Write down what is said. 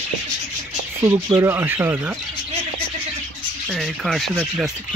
Sulukları aşağıda. Karşıda plastik.